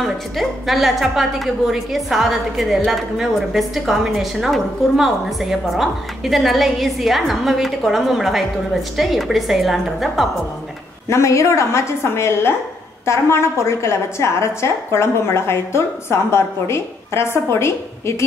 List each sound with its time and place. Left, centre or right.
0.0 s a woman's voice: centre
11.1 s a woman's voice: left